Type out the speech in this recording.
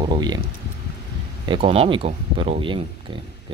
Bien. Económico, pero bien. Que